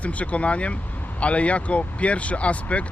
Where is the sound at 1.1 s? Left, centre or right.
Left.